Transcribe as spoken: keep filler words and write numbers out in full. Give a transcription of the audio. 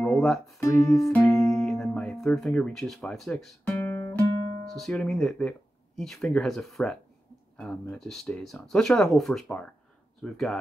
Roll that three, three, and then my third finger reaches five, six. So see what I mean? They, they, each finger has a fret, um, and it just stays on. So let's try that whole first bar. So we've got.